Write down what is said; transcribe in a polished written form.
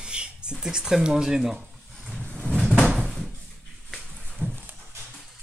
C'est extrêmement gênant.